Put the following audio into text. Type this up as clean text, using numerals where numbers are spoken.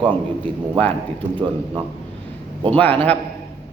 กล้องอยู่ติดหมู่บ้านติดชุมชนเนาะ ผมว่านะครับ